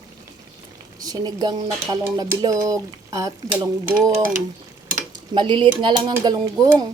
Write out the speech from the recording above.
Sinigang na talong na bilog at galunggong. Maliliit nga lang ang galunggong.